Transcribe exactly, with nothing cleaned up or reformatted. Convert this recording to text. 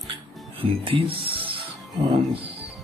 And these ones.